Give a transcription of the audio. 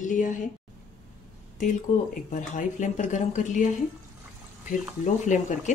लिया है। तेल को एक बार हाई फ्लेम पर गरम कर लिया है, फिर लो फ्लेम करके।